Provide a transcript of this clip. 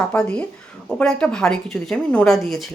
চাপা দিয়ে ওপরে একটা ভারী কিছু দিয়েছি, আমি নোড়া দিয়েছিলাম।